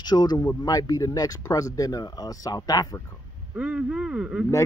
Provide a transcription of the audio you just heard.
Children might be the next president of South Africa.